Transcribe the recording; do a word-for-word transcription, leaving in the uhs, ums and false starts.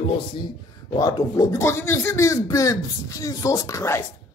Jealousy or out of love. Because if you see these babes, Jesus Christ.